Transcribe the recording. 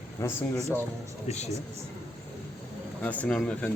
Nasılsın kardeş? Sağ olun. Eşi. Nasılsın hanımefendi?